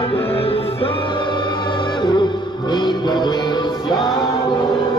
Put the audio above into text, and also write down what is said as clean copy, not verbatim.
Berseru Indonesia.